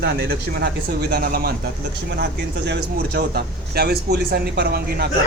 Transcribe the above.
आहे, लक्ष्मण हाके संविधानाला मानतात. लक्ष्मण हाकेंचा ज्यावेळेस मोर्चा होता त्यावेळेस पोलिसांनी परवानगी नाकारली.